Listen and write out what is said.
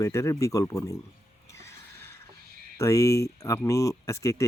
ইনকিউবেটরের বিকল্প নেই। তাই আমি আজকে একটা